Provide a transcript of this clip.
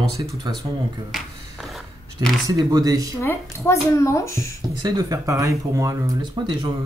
Lancé de toute façon, donc je t'ai laissé des beaux dés. Ouais, troisième manche. Essaye de faire pareil pour moi. Laisse-moi des